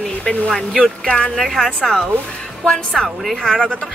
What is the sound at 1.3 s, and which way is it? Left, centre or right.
Speech, centre.